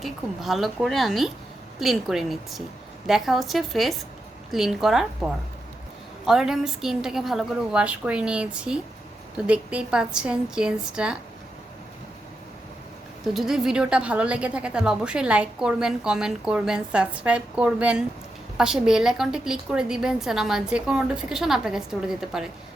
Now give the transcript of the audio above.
খুব ভালো করে আমি ক্লিন করে নিচ্ছি। দেখা হচ্ছে ফেস ক্লিন করার পর। অলরেডি আমি স্কিনটাকে ভালো করে ওয়াশ করে নিয়েছি, তো দেখতেই পাচ্ছেন চেঞ্জটা। তো যদি ভিডিওটা ভালো লেগে থাকে তাহলে অবশ্যই লাইক করবেন, কমেন্ট করবেন, সাবস্ক্রাইব করবেন, পাশে বেল আইকনটি ক্লিক করে দিবেন যেন আমার যে কোনো নোটিফিকেশন আপনার কাছে চলে যেতে পারে।